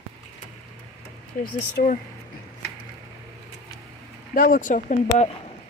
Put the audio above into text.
Here's the store. That looks open, but